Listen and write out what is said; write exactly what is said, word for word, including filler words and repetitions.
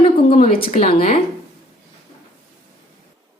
குங்குமம் வச்சுக்கலாங்க.